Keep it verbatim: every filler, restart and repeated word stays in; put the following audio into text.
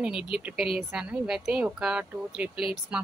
నేను ఇడ్లీ ప్రిపేర్ చేశాను. ఇవైతే ఒక two three plates మా.